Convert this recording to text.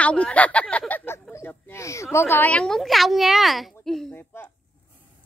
Không. Bộ còi ăn bún không nha.